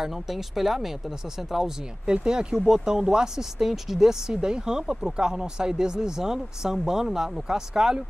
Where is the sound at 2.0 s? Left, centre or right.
Right.